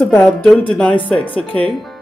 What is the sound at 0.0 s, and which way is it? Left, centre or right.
Speech, centre.